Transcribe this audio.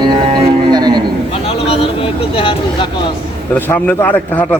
তাহলে সামনে তো আরেকটা হাট।